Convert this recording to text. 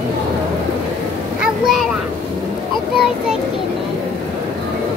Abuela, esto es.